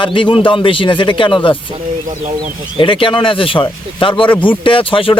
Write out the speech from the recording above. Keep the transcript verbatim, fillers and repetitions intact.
আর দ্বিগুণ দাম বেশি না, সেটা কেন যাচ্ছে? এটা কেন নেছে? তারপরে ভুট্টা ছয়শো।